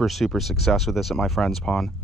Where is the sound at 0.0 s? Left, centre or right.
Centre.